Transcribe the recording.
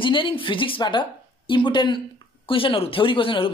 Engineering फिजिक्सबाट important क्वेसनहरू, theory क्वेसनहरू।